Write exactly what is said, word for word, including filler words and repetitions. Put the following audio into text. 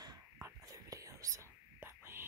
on other videos. That way.